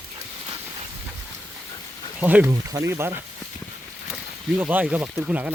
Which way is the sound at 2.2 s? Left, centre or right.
Right.